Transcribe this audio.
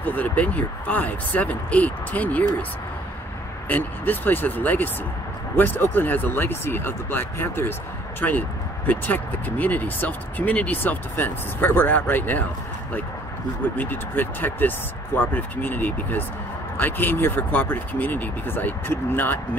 That have been here 5, 7, 8, 10 years. And this place has a legacy. West Oakland has a legacy of the Black Panthers trying to protect the community. Community self-defense is where we're at right now. Like, we need to protect this cooperative community because I came here for cooperative community because I could not